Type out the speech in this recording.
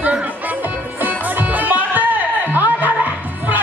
ମାତେ। ହଁ, ଦାଦା। ପୁରା।